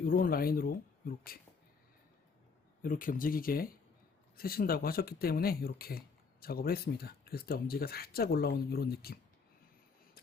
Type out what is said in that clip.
이런 라인으로 이렇게 움직이게 세신다고 하셨기 때문에 이렇게 작업을 했습니다. 그랬을 때 엄지가 살짝 올라오는 이런 느낌.